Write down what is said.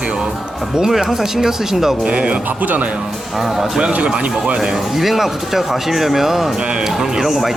몸을 항상 신경 쓰신다고. 네, 바쁘잖아요. 아, 맞아요. 보양식을 많이 먹어야 돼요. 네, 200만 구독자 가시려면 네, 그럼요. 이런 거 많이.